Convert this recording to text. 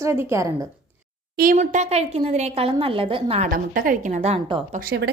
ശ്രദ്ധിക്കാറുണ്ട്. ഈ മുട്ട കഴിക്കുന്നതിനേക്കാളും നല്ലത് നാടൻ മുട്ട കഴിക്കുന്നതാണ് കേട്ടോ. പക്ഷെ ഇവിടെ